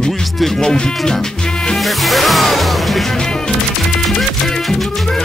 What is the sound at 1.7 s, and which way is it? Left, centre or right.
Music, centre.